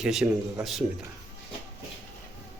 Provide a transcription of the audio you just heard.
계시는 것 같습니다.